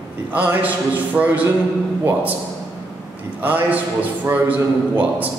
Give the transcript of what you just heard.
The ice was frozen what? The ice was frozen what?